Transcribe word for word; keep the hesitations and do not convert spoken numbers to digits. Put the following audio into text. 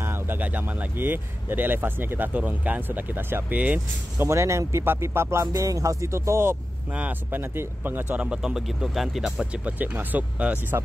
Nah, udah gak zaman lagi. Jadi elevasinya kita turunkan, sudah kita siapin. Kemudian yang pipa-pipa plumbing harus ditutup. Nah, supaya nanti pengecoran beton begitu kan tidak pecik-pecik masuk eh, sisa.